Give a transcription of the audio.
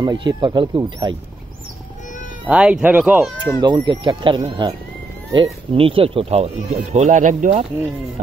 हम ऐसे पकड़ के उठाई। आए इधर रुको तुम लोगों के चक्कर में। हाँ, ए नीचे से उठाओ, झोला रख दो आप।